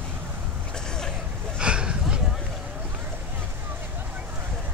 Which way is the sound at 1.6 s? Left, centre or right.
Centre.